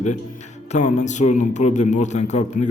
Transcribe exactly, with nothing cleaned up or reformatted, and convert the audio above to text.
Tamamen sorunun, problemin ortadan kalktığını